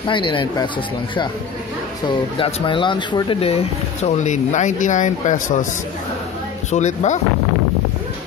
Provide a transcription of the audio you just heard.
99 pesos lang siya. So, that's my lunch for today. It's only 99 pesos. Sulit ba?